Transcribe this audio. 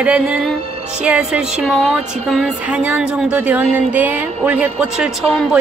아래는 씨앗을 심어 지금 4년 정도 되었는데 올해 꽃을 처음.